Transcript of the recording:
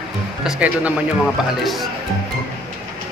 Tapos eto naman yung mga paalis.